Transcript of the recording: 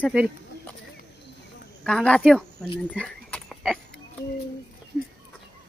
फेरि कहाँ गएको थियो भन्नुहुन्छ।